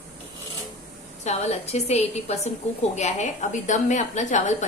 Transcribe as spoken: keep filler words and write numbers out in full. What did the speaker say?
चावल अच्छे से अस्सी परसेंट कुक हो गया है। अभी दम में अपना चावल।